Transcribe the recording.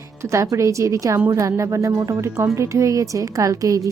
তো তারপরে এই যে এদিকে আম্মুর রান্না বান্না মোটামুটি কমপ্লিট হয়ে গেছে। কালকে ইলিশ।